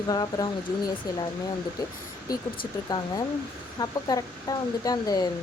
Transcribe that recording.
அப்புறம் அவங்க ஜூனியர்ஸ் எல்லாருமே வந்துட்டு டீ குடிச்சிட்ருக்காங்க. அப்போ கரெக்டாக வந்துட்டு அந்த